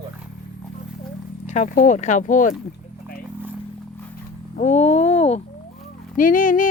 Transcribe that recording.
ข้าวโพด ข้าวโพด โอ้ นี่นี่นี่